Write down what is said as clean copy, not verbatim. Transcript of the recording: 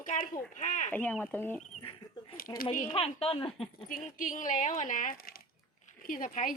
การผูกผ้า ไปเฮียงมาตรงนี้ มาอยู่ข้างต้น จริง ๆ แล้วอะนะ พี่สะใภ้